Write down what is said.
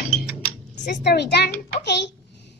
Sister, we done? Okay.